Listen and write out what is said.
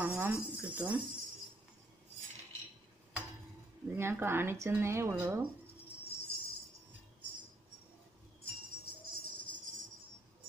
വാങ്ങാൻ കിട്ടും. ഇത് ഞാൻ കാണിച്ചെന്നേ ഉള്ളൂ.